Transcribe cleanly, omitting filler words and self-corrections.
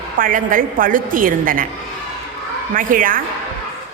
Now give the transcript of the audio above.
பழங்கள் பழுத்து இருந்தன. மகிழா.